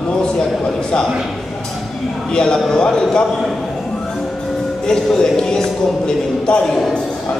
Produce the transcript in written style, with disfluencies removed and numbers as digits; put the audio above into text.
No se ha actualizado. Y al aprobar el CAP, esto de aquí es complementario.